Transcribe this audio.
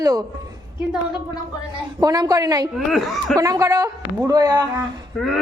কিন্তু আমাকে প্রণাম করে নাই। প্রণাম করে নাই, প্রণাম করো। বুড়োয়া।